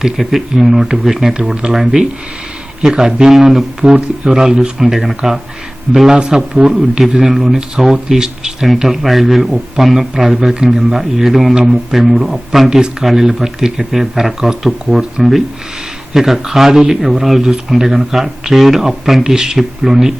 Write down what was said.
అయితే ఈ నోటిఫికేషన్ అయితే విడుదలైంది. ఇక దీనిలోని పూర్తి వివరాలు చూసుకుంటే కనుక బిలాస్పూర్ డివిజన్లోని south east central railway ఒప్పందం ప్రాతిపదికన కింద 733 అప్రెంటిస్ ఖాళీల భర్తీకి అయితే దరఖాస్తు కోరుతుంది. ఇక ఖాళీల వివరాలు చూసుకుంటే కనుక ట్రేడ్ అప్రెంటిస్షిప్లోని